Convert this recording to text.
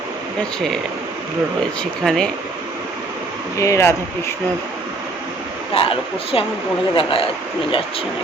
ঠিক আছে, এগুলো রয়েছে এখানে। যে রাধাকৃষ্ণ আলো করছে, এখন তোমাকে দেখা যাচ্ছে না।